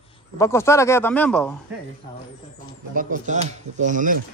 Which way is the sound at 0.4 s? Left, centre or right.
Centre.